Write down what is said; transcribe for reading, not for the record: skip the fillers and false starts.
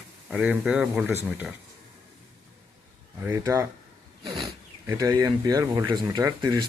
আর ampere voltage metre. আর এটা ampere voltage metre 30।